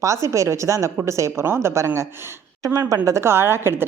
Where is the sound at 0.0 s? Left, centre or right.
Right.